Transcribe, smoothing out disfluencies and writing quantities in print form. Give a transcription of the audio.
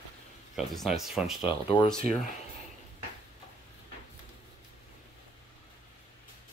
Got these nice French style doors here.